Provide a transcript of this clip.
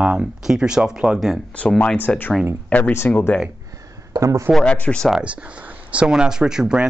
Keep yourself plugged in. So mindset training every single day. Number 4, exercise. Someone asked Richard Branson.